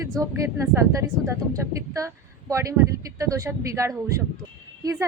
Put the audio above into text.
झोप घेत नसाल तरीसुद्धा तुमच्या पित्त बॉडीमधील पित्तदोषात बिघाड होऊ शकतो. ही झाली.